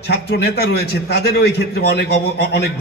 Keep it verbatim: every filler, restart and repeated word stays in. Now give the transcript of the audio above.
ছাত্র নেতা রয়েছে, তাদেরও এই ক্ষেত্রে অনেক অনেক।